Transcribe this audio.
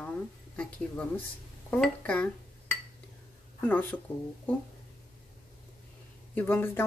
Então, aqui vamos colocar o nosso coco e vamos dar